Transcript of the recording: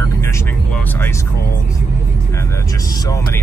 Air conditioning blows ice cold, and just so many